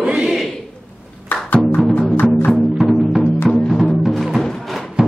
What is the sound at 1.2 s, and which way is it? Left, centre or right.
Music, left.